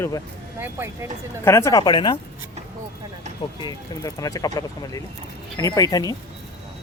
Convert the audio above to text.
रुपये. नाही, पैठणीचे नवीन. खणाचं कापड आहे ना? हो, खणा. ओके, तर मित्रांनो, खणाच्या कापडापासून बनलेली आणि पैठणी आहे.